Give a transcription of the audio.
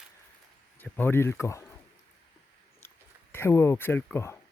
이제 버릴 거, 태워 없앨 거.